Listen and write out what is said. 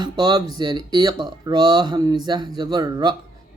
কফ জের ইক, র হামজা জবর র।